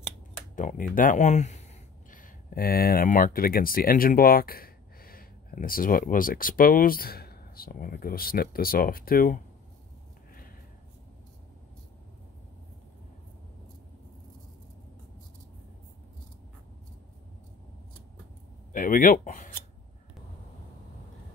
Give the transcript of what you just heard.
Don't need that one. And I marked it against the engine block. And this is what was exposed. So I'm going to go snip this off too. There we go.